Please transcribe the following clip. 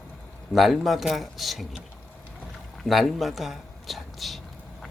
날마다 생일, 날마다 잔치.